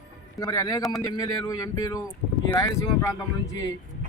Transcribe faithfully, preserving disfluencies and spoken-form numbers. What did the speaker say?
మరి అనేక మంది ఎమ్మెల్యేలు, ఎంపీలు ఈ రాయలసీమ ప్రాంతం నుంచి.